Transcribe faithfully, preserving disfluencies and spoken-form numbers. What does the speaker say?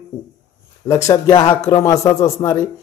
लक्षात घ्या, हा क्रम असाच असणार आहे.